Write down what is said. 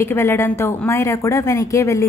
వెళ్ళడంతో మైరా కూడా వెనక్కే వెళ్ళింది.